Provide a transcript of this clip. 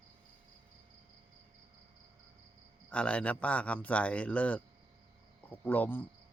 อะไรนะป้าคำใสเลิก หกล้ม